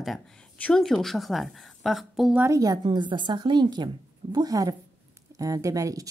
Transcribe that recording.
Çünki uşaqlar, bax bunları yadınızda saxlayın ki, bu hərf deməli iki.